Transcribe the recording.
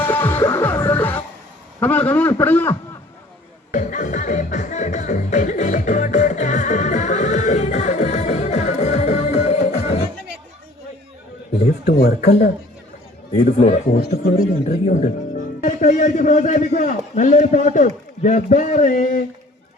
Come on, come on, പെട്ടെന്ന്. Lift വർക്കല്ല. ഏത് ഫ്ലോറാ? Fourth ഫ്ലോറിൽ ഇന്റർവ്യൂ ഉണ്ട്. കൈയടിച്ച് പ്രോത്സാഹിപ്പിക്കുക. നല്ലൊരു പാട്ടും ജബ്ബാറേ.